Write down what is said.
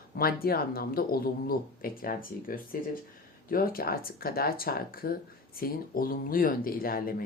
Maddi anlamda olumlu beklentiyi gösterir. Diyor ki artık kader çarkı senin olumlu yönde ilerlemeni.